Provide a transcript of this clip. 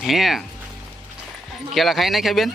હે, કેળા ખાઈ નાખ્યા બેન?